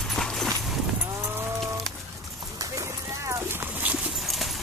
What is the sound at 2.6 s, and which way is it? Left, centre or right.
Clip-clop, right.